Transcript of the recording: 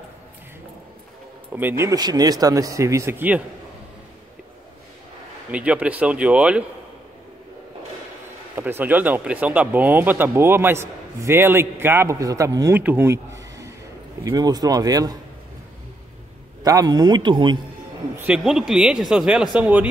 O menino chinês tá nesse serviço aqui, ó. Mediu a pressão de óleo. A pressão de óleo não, a pressão da bomba tá boa, mas vela e cabo, pessoal, tá muito ruim. Ele me mostrou uma vela. Tá muito ruim. Segundo o cliente, essas velas são